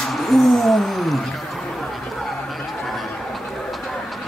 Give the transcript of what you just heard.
Ooh.